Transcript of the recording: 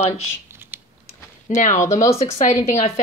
Lunch. Now, the most exciting thing I